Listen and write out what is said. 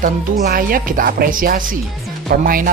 Tentu layak kita apresiasi. Permainan.